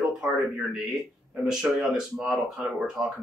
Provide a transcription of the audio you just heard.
Part of your knee. I'm going to show you on this model kind of what we're talking